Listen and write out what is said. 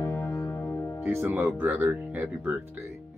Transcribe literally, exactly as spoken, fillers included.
Peace and love, brother. Happy birthday.